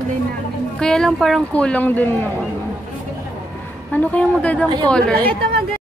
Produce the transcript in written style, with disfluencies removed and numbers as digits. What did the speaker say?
Kaya lang parang kulang dun yung ano. Ano kaya magandang color? Ito maganda.